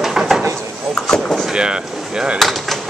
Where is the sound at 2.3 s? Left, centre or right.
Centre.